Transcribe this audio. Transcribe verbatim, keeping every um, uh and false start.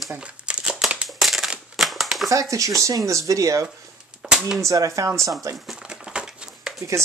The fact that you're seeing this video means that I found something. Because